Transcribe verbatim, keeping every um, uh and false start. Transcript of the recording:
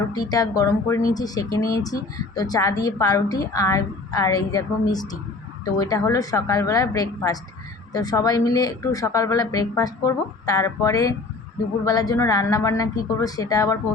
পাউরুটিটা গরম করে নিয়েছি, সেঁকে নিয়েছি। তো চা দিয়ে পাউরুটি আর আর এই দেখো মিষ্টি। তো ওইটা হলো সকালবেলার ব্রেকফাস্ট। তো সবাই মিলে একটু সকালবেলা ব্রেকফাস্ট করব, তারপরে দুপুরবেলার জন্য রান্না বান্না কী করবো সেটা আবার।